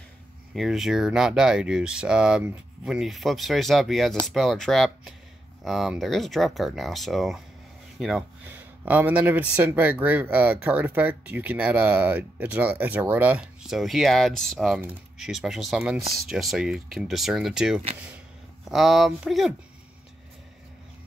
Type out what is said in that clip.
Here's your not die juice. When he flips face up, he adds a spell or trap. There is a trap card now, so, you know. And then if it's sent by a grave card effect, you can add it's a Rhoda. So he adds, she special summons, just so you can discern the two. Pretty good.